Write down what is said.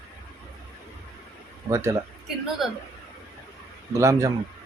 ಗೊತ್ತಿಲ್ಲ. ತಿನ್ನೋದದು. ಗುಲಾಬ್ ಜಾಮೂನ್.